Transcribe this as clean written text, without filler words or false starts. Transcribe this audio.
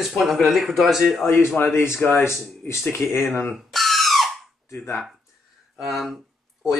This point I'm going to liquidize it. I use one of these guys. You stick it in and do that. Or